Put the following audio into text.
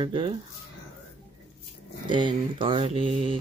Burger. Then garlic.